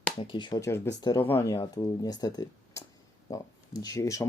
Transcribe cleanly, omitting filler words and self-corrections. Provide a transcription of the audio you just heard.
Jakieś chociażby sterowanie, a tu niestety no, dzisiejsza.